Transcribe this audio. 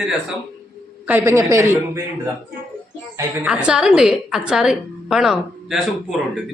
രസം. കൈപ്പങ്ങപ്പേരി. അച്ചാറുണ്ട്, അച്ചാറ് വേണോ? ലേശം ഉപ്പ് കുറവുണ്ട്.